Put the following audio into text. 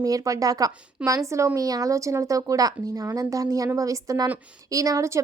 ఏర్పడ్డాక మనసులో మీ ఆలోచనలతో కూడా నేను ఆనందాన్ని అనుభవిస్తున్నాను. ఈనాడు.